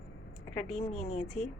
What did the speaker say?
একটা ডিম নিয়ে নিয়েছি।